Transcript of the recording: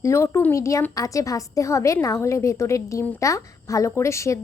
Low to medium আঁচে ভাজতে হবে, না হলে ভেতরের ডিমটা ভালো করে সেদ্ধ।